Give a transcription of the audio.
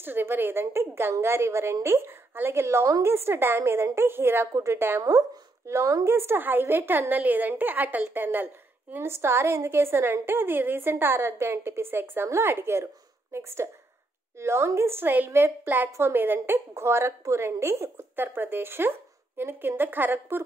River ఏదంటే Ganga river అండి. అలాగే లాంగెస్ట్ డ్యామ్ ఏదంటే Hirakud dam. Longest highway tunnel ఏదంటే అటల్ టన్నల్. నేను స్టార్ ఎందుకు వేసానంటే అది recent RRB NTPC ఎగ్జామ్లో అడిగారు. Next longest railway platform ఏదంటే గోరఖ్పూర్ అండి, ఉత్తరప్రదేశ్. నేను కింద ఖరగ్పూర్.